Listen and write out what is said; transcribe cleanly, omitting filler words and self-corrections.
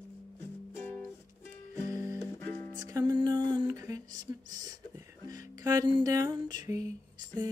It's coming on Christmas. They're cutting down trees.